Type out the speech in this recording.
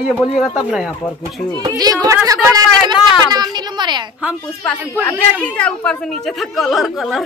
ये बोलिएगा तब ना यहाँ पर कुछ। जी गोड़ से गोला। नाम नीलू मरे। हम पुष्पा सिंह। देखी जा ऊपर से नीचे तक कलर कलर।